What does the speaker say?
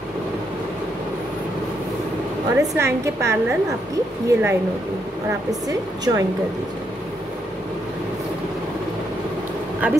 और इस लाइन के पैरेलल आपकी ये लाइन होगी और आप इससे ज्वाइन कर दीजिए। अभी।